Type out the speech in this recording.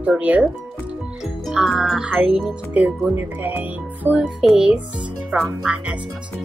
Tutorial. Hari ini kita gunakan full face from Anas.